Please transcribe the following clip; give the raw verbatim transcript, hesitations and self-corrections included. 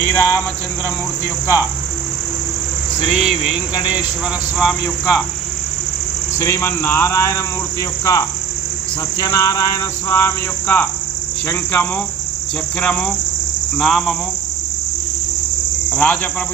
శ్రీరామచంద్రమూర్తి యొక్క, శ్రీ వెంకటేశ్వర స్వామి యొక్క, శ్రీమన్నారాయణమూర్తి యొక్క, సత్యనారాయణ స్వామి యొక్క శంఖము, చక్రము, నామము, రాజప్రభు.